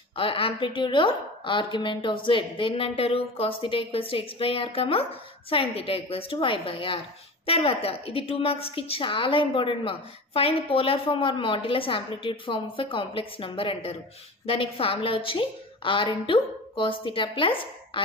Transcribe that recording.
Amplitude or argument of z దేన్ని అంటారు? Cos theta equals to x by r comma sine theta equals to y by r. తర్వాత ఇది 2 మార్క్స్కి చాలా important మా. Find polar form or modulus amplitude form of a complex number అంటారు. దానికి formula వచ్చి r into cos theta plus.